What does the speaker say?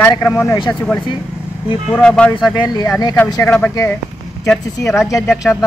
ಕಾರ್ಯಕ್ರಮವನ್ನು ಯಶಸ್ವಿಗೊಳಿಸಿ ಈ ಪೂರ್ವಭಾವಿ ಸಭೆಯಲ್ಲಿ ಅನೇಕ ವಿಷಯಗಳ ಬಗ್ಗೆ ಚರ್ಚಿಸಿ ರಾಜ್ಯಾಧ್ಯಕ್ಷ.